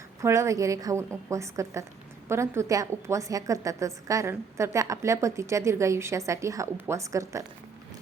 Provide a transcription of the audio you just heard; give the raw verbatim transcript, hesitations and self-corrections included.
फळं वगैरे खाऊन उपवास करतात. परंतु त्या उपवास ह्या करतातच, कारण तर त्या आपल्या पतीच्या दीर्घायुष्यासाठी हा उपवास करतात.